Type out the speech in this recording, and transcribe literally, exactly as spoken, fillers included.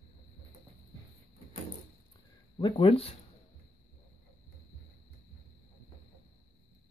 Liquids.